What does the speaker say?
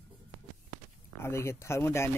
अब देखिए थर्मोडायनेमिक।